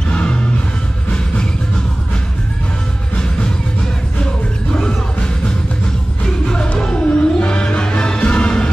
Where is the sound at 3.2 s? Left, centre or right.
Centre.